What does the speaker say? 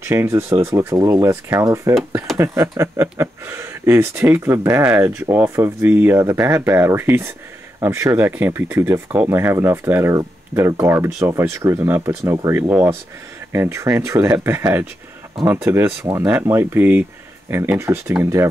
Change this so this looks a little less counterfeit, is take the badge off of the bad batteries. I'm sure that can't be too difficult, and I have enough that are garbage, so if I screw them up, it's no great loss. And transfer that badge onto this one. That might be an interesting endeavor.